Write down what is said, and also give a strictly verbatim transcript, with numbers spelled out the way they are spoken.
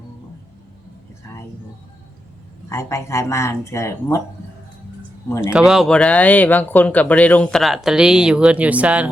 ยขายอยู่ ขายไปขายมาเถื่อหมด มื้อนั้น ก็เว้าบ่ได้บางคนก็บ่ได้ลงตลาดตะลีอยู่เฮือนอยู่ซ่าน